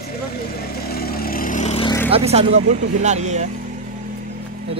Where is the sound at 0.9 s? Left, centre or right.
Left; by 2.1 s centre.